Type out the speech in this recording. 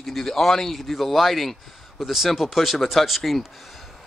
You can do the awning, you can do the lighting with a simple push of a touchscreen.